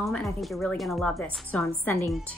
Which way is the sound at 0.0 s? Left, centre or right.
Centre.